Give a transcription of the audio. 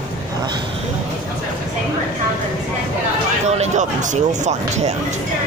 啊，都拎咗唔少份出嚟。